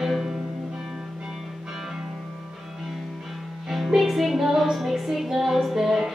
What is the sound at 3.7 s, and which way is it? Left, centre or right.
Music, centre.